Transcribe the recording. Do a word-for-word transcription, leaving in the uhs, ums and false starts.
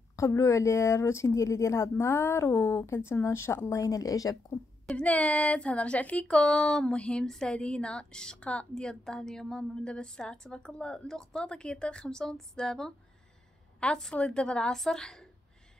قبلوا على الروتين ديالي ديال هاد النهار، وكنتمنى ان شاء الله ينال إعجابكم. البنات أنا رجعت لكم. مهم سالينا الشقة ديال الدار اليوم. من دابا الساعة تبارك الله الوقت هذا كيطير خمسة ونص دابا، عاد صليت دابا العصر.